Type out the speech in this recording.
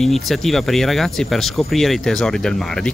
Iniziativa per i ragazzi per scoprire i tesori del mare. Di